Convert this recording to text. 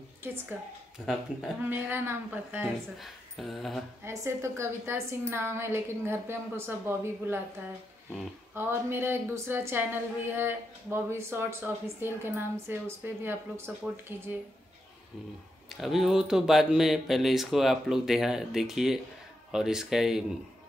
किसका? अपना। मेरा नाम पता है सर। ऐसे तो कविता सिंह नाम है, लेकिन घर पे हमको सब बॉबी बुलाता है। और मेरा एक दूसरा चैनल भी है बॉबी शॉर्ट्स ऑफिशियल के नाम से, उस पर भी आप लोग सपोर्ट कीजिए। अभी वो तो बाद में, पहले इसको आप लोग देखिए और इसका ही।